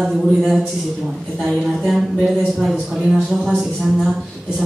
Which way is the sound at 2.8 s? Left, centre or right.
Centre.